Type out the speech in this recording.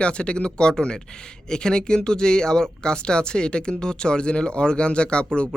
আছে এটা কিন্তু কটনের। এখানে কিন্তু যে আবার কাজটা আছে এটা কিন্তু হচ্ছে অরিজিনাল অর্গানজা কাপড়ের উপর।